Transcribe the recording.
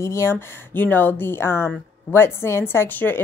Medium, you know, the wet sand texture.